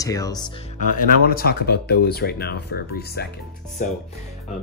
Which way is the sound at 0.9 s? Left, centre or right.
Left.